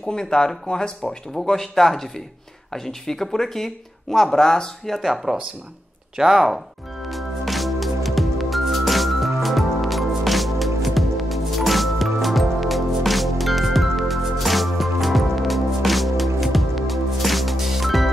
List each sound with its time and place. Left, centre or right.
0.1 s speech: centre
1.3 s speech: centre
4.8 s speech: centre
5.1 s speech: centre
7.1 s music: centre